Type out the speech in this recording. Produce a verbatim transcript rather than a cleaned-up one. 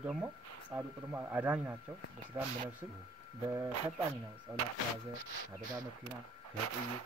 ደግሞ ጻድቁ ደግሞ አዳኝ ናቸው። በስጋም በነፍስም በፈጣኝ ነው። ጸበል ከያዘ ከአደጋ መኪና፣ ከጥይት።